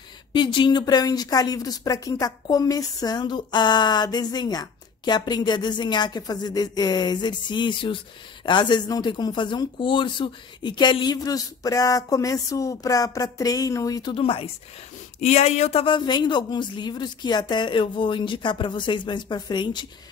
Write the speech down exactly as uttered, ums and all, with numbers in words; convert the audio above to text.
Pedindo para eu indicar livros para quem tá começando a desenhar, quer aprender a desenhar, quer fazer de, é, exercícios, às vezes não tem como fazer um curso e quer livros para começo, para treino e tudo mais. E aí eu tava vendo alguns livros que até eu vou indicar para vocês mais para frente.